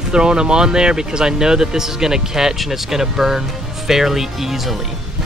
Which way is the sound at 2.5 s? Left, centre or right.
Centre.